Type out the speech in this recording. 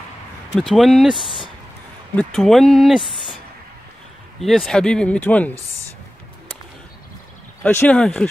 متونس متونس، yes حبيبي متونس. هاي شنو هاي؟